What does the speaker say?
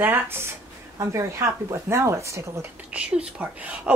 That's, I'm very happy with. Now let's take a look at the choose part. Oh,